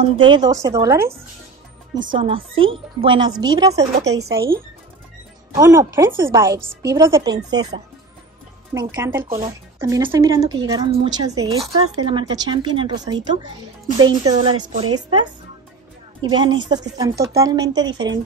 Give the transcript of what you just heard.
De 12 dólares. Y son así. Buenas vibras es lo que dice ahí. Oh no, Princess Vibes. Vibras de princesa. Me encanta el color. También estoy mirando que llegaron muchas de estas de la marca Champion en rosadito. 20 dólares por estas. Y vean estas que están totalmente diferentes.